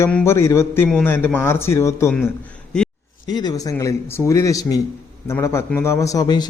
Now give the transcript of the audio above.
September 23 and March 21 ഈ ദിവസങ്ങളിൽ സൂര്യരശ്മി നമ്മുടെ പത്മനാഭസ്വാമി.